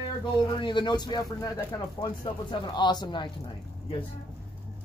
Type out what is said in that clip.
Go over any of the notes we have for tonight, that kind of fun stuff. Let's have an awesome night tonight. You guys.